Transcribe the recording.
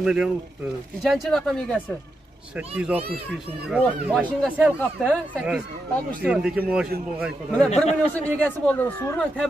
Million utdi. Nechanchi raqam egasi? 865 raqam. Mashinaga sal qolibdi, ha? 864. Endiki moshin bo'lg'ay. Mana 1 million so'm egasi bo'ldi. So'rmang.